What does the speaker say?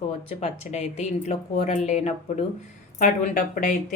పచ్చడి అయితే ఇంట్లో కూరలు లేనప్పుడు అటువంటప్పుడు అయితే.